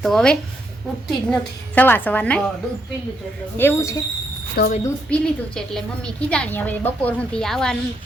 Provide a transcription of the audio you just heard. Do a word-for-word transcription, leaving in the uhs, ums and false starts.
તો હવે ઉઠતી જ નથી. સવાર સવાર નહીં. હા, દૂધ પી લીધું એટલે. એવું છે. તો હવે દૂધ પી લીધું છે એટલે મમ્મી ખીજાણી, હવે બપોર સુધી આવવાનું.